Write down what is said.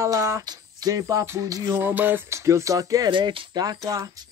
Sem papo de romance, que eu só quero é te tacar.